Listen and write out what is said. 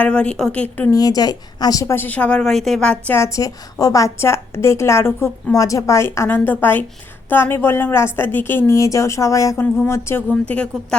বাড়ি ওকে একটু নিয়ে যাই। আশেপাশে সবার বাড়িতে বাচ্চা আছে, ও বাচ্চা দেখলে আরও খুব মজা পায়, আনন্দ পায়। তো আমি বললাম রাস্তার দিকেই নিয়ে যাও, সবাই এখন ঘুমোচ্ছে, ঘুম থেকে খুব।